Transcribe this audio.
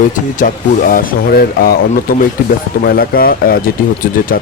রয়েছি চাঁদপুর শহরের অন্যতম একটি ব্যস্ততম এলাকা, যেটি হচ্ছে যে।